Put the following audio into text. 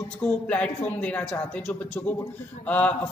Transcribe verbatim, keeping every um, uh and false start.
को प्लेटफॉर्म देना चाहते हैं, जो बच्चों को।